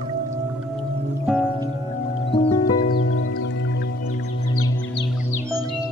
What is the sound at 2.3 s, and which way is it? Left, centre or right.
Music, centre.